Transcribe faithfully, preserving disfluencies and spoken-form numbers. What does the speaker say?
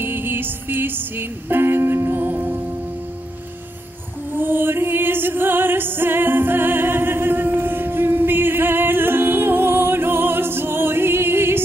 Εις φύσιν έγνω. Χωρίς γαρ σε δε μηδέν μόνο ζωής.